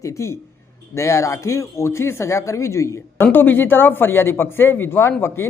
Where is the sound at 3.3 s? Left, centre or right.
Left.